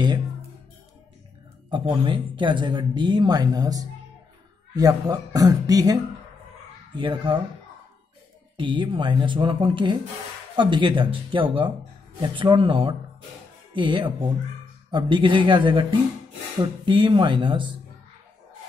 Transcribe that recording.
Upon में क्या आ जाएगा डी माइनस, ये आपका टी है, ये रखा T minus 1 upon के है। अब देखिए ध्यान से क्या होगा, epsilon not a upon, अब डी की जगह क्या आ जाएगा टी, तो टी माइनस।